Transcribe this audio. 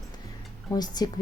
Ось ці.